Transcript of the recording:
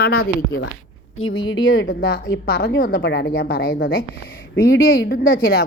കാണാതിരിക്കുക. ഈ വീഡിയോ ഇടുന്ന, ഈ പറഞ്ഞു വന്നപ്പോഴാണ് ഞാൻ പറയുന്നത്, വീഡിയോ ഇടുന്ന ചില